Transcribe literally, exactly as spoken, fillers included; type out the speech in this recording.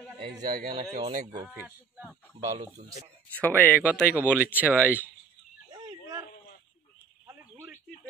এই জায়গা নাকি অনেক গভীর, বালু তুলছে। সবাই একথাই বলিচ্ছে ভাই।